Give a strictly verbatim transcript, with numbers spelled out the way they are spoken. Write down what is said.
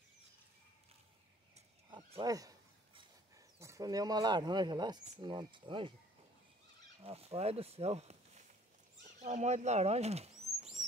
Rapaz, achou uma laranja lá, esqueci o nome, laranja. Rapaz do céu. Tamanho de laranja.